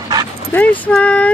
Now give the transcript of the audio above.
Nice one.